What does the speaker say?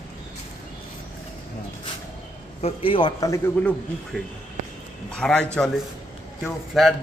তো এই অট্টালিকাগুলো বুক হয়ে যায়, ভাড়ায় চলে, কেউ ফ্ল্যাট।